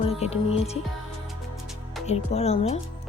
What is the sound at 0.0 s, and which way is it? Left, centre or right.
Music, centre.